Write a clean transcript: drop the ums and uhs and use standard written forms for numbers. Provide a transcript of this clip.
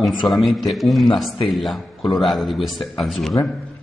Solamente una stella colorata di queste azzurre.